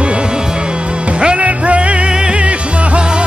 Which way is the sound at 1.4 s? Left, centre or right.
Right.